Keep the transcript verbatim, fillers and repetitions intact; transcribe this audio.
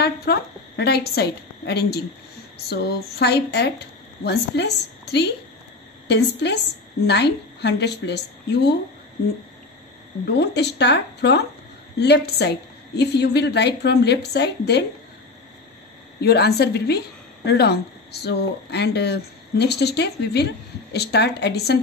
Start from right side arranging. So five at ones place, three tens place, nine hundreds place. You don't start from left side. If you will write from left side, then your answer will be wrong. So and uh, next step we will start addition.